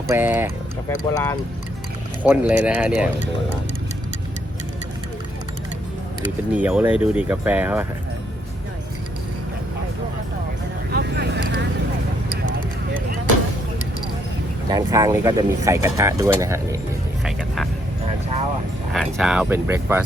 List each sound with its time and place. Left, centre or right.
0.1 s speech: centre
1.1 s speech: centre
2.2 s speech: centre
6.5 s speech: centre
10.9 s vehicle: right
14.7 s speech: centre
17.2 s speech: centre
18.9 s speech: centre